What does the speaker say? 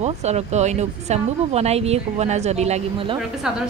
Odokké oinuk sémpé bonai biyekubona jodi lagimílo. Odokké sador.